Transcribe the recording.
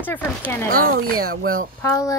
These are from Canada. Oh, yeah, well. Paula.